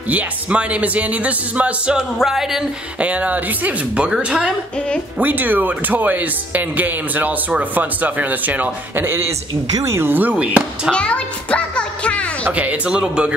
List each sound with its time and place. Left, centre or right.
0.1 s speech: right
2.0 s music: centre
3.0 s speech: right
5.2 s speech: right
9.0 s a man's voice: right
10.3 s speech: right
10.9 s music: centre
12.5 s speech: right